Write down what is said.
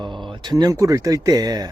천연꿀을 뜰 때.